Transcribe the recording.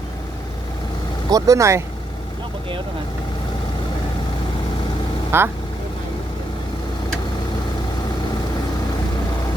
กดด้วยหน่อย ยกบังเอวหน่อย ฮะ